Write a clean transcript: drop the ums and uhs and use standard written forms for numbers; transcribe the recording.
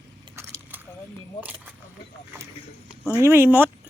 ตรงนั้นมีมด เอามดออก ตรงนี้มีมด